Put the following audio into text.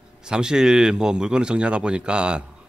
사무실 뭐 물건을 정리하다 보니까.